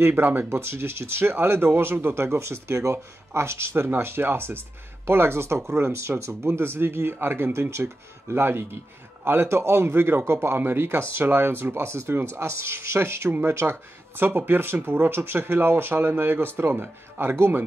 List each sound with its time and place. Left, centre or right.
0.0 s speech: right